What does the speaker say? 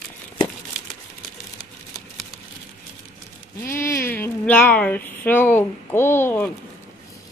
That is so good.